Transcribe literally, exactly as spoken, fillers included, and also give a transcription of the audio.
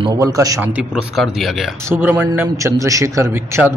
Nobel का शांति पुरस्कार दिया गया। सुब्रमण्यम चंद्रशेखर विख्यात।